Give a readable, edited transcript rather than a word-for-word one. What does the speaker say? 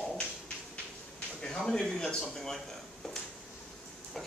Okay, how many of you had something like that?